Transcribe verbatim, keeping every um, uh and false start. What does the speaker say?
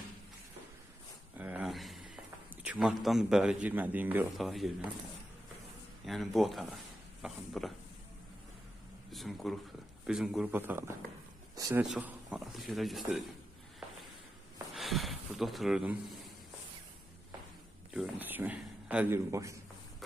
Ee, iki martdan bəri girmədiyim bir otağa girirəm. Yəni bu otağa. Baxın bura. Bizim qrupdur. Bizim qrup otağıdır. Sizə çox maraqlı şeylər göstərəcəm. Burada otururdum. Gördüyünüz kimi hər yer boşdur.